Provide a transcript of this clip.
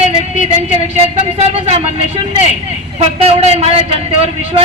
व्यक्ती त्यांच्यापेक्षा एकदम सर्वसामान्य शून्य आहे. फक्त एवढं आहे, माझ्या जनतेवर विश्वास.